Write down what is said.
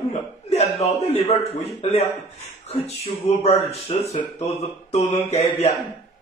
连脑袋里边出血量和曲骨板的尺寸都能改变。